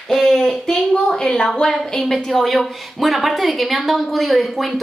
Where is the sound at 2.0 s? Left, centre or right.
Centre.